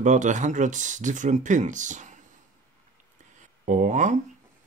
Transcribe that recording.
About 100 different pins. Or